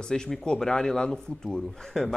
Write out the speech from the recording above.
Vocês me cobrarem lá no futuro.